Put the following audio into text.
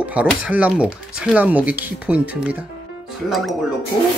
바로 산란목, 산란목이 키포인트입니다. 산란목을 넣고